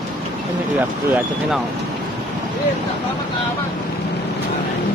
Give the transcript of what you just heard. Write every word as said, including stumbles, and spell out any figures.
เป็นเอือบเกลือจ้ะพี่น้อง